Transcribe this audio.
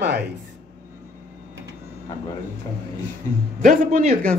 Mais. Agora nunca mais. Dança bonito, Ganso.